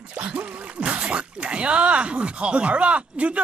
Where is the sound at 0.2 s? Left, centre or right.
Right.